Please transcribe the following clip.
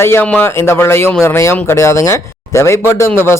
இந்த விலையும் நிர்ணயம் கிடையாதுங்க. தேவைப்படும்.